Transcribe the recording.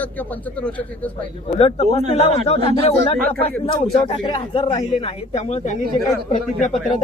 किंवा 75 वर्षाचे इथेच पाहिजे. उलट तपासणीला उद्धव ठाकरे हजर राहिले नाही, त्यामुळे त्यांनी जे काही प्रतिज्ञापत्र.